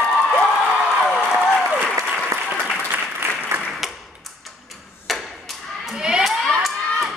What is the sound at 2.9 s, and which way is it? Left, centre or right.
Applause, right.